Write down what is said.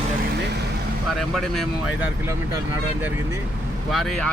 జరిగింది. వారి వెంబడి మేము 5-6 కిలోమీటర్లు నడవడం జరిగింది. వారి.